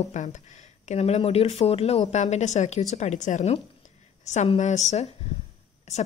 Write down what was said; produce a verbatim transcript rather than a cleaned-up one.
Op-amp. Okay, നമ്മൾ module ഫോറിൽ ഓപ്പാമ്പിന്റെ circuits പഠിച്ചായിരുന്നു. Summers.